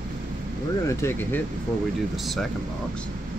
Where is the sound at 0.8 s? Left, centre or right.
Centre.